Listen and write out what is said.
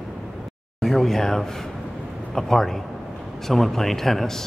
Here we have a party, someone playing tennis.